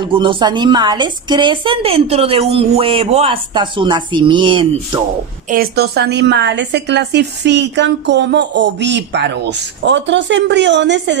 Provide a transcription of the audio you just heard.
Algunos animales crecen dentro de un huevo hasta su nacimiento. Estos animales se clasifican como ovíparos. Otros embriones se